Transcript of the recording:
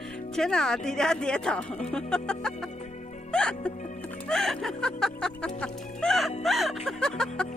天哪，伫遐跌倒。